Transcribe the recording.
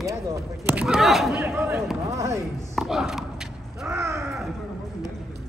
Yeah, though. Oh, nice.